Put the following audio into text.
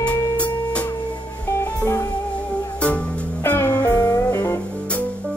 (no speech)